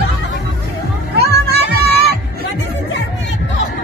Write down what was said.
Go, Mama!